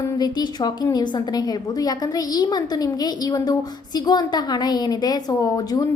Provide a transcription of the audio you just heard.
ಒಂದು ರೀತಿ shocking news ಅಂತಲೇ ಹೇಳ್ಬೋದು. ಯಾಕಂದರೆ ಈ ಮಂತು ನಿಮಗೆ ಈ ಒಂದು ಸಿಗುವಂಥ ಹಣ ಏನಿದೆ, ಸೊ ಜೂನ್.